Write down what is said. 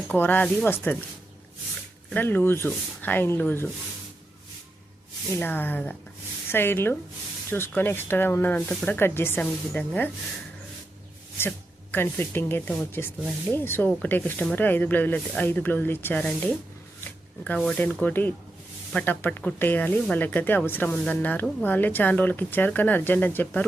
కూర అది వస్తుంది. ఇక్కడ లూజు, హైన్ లూజు ఇలాగా సైడ్లు చూసుకొని ఎక్స్ట్రా ఉన్నదంతా కూడా కట్ చేస్తాం. ఈ విధంగా చక్కని ఫిట్టింగ్ అయితే వచ్చేస్తుందండి. సో ఒకటే కస్టమర్ 5 బ్లౌజులు ఇచ్చారండి. ఇంకా ఒకటి పటపట్ కుట్టేయాలి, వాళ్ళకైతే అవసరం ఉందన్నారు. వాళ్ళే చాలా రోజులకి ఇచ్చారు, కానీ అర్జెంట్ అని చెప్పారు.